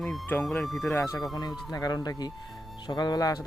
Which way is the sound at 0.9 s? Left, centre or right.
Left.